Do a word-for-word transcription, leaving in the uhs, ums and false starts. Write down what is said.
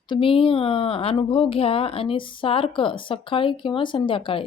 तुम्ही अनुभव घ्या आणि सारखं सकाळी किंवा संध्याकाळी.